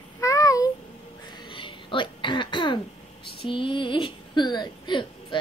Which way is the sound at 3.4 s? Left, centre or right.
Left.